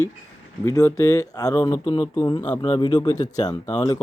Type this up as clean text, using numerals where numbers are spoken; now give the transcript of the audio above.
ভিডিওতে আরও নতুন নতুন আপনারা ভিডিও পেতে চান তাহলে।